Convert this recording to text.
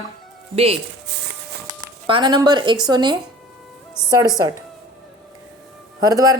2, પાના નંબર 167. હરદ્વાર.